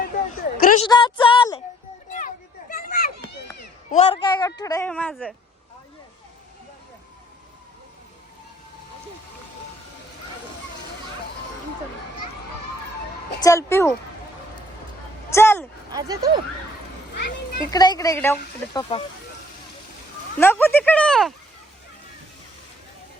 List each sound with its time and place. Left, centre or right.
0.0 s a sound: left
0.9 s a woman's voice: centre
2.0 s a sound: left
3.9 s a woman's voice: centre
13.4 s a woman's voice: centre
15.3 s speech: centre
15.9 s speech: centre
17.7 s a woman's voice: centre
20.4 s speech: centre